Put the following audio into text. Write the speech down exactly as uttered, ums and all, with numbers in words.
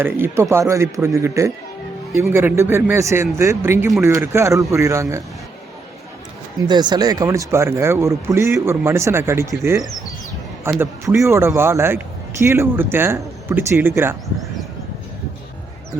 இப்போ பார்வதி புரிஞ்சுக்கிட்டு இவங்க ரெண்டு பேருமே சேர்ந்து பிரிங்கி முனிவருக்கு அருள் புரியுறாங்க. இந்த சிலையை கவனித்து பாருங்கள். ஒரு புலி ஒரு மனுஷனை கடிக்குது. அந்த புலியோட வாலை கீழே ஒருத்தன் பிடிச்சி இழுக்கிறான். அந்த.